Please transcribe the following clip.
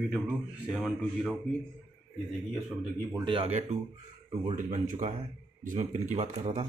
VW7120 की ये देखिए, इस पर देखिए वोल्टेज आ गया, 2 वोल्टेज बन चुका है, जिसमें पिन की बात कर रहा था।